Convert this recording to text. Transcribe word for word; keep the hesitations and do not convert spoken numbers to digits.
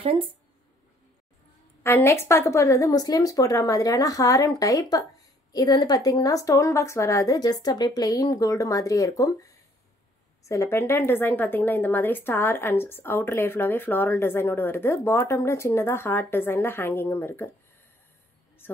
Friends. And next பார்க்க போகிறது வந்து முஸ்லீம்ஸ் போடுற மாதிரியான ஹாரம் டைப். இது வந்து பார்த்தீங்கன்னா ஸ்டோன் பாக்ஸ் வராது, ஜஸ்ட் அப்படியே பிளெயின் கோல்டு மாதிரியே இருக்கும். ஸோ இதில் பெண்டன்ட் டிசைன் பார்த்தீங்கன்னா இந்த மாதிரி star and outer layer ஃபுல்லாகவே ஃப்ளாரல் டிசைனோடு வருது. பாட்டமில் சின்னதாக ஹார்ட் டிசைனில் ஹேங்கிங்கும் இருக்குது. ஸோ.